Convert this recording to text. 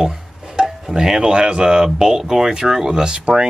And the handle has a bolt going through it with a spring.